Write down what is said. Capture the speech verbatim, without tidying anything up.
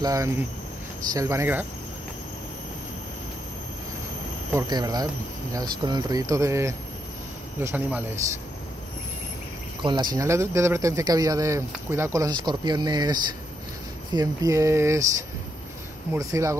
Plan selva negra, porque de verdad, ya es con el ruidito de los animales, con la señal de advertencia que había de cuidado con los escorpiones, cien pies, murciélagos.